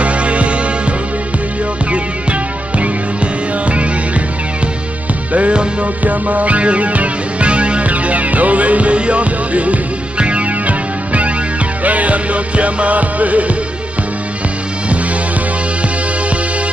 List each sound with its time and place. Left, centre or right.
0.0 s music: right
2.8 s music: right
5.3 s music: right
6.0 s music: right